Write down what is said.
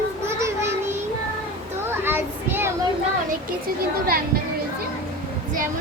Good evening. তো আজকে আমার মা অনেক কিছু কিন্তু রান্না করেছে, যেমন।